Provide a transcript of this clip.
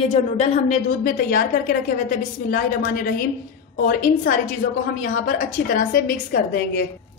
ये जो नूडल हमने दूध में तैयार करके रखे हुए थे, बिस्मिल्लाहिर्रहमानिर्रहीम, और इन सारी चीज़ों को हम यहाँ पर अच्छी तरह से मिक्स कर देंगे।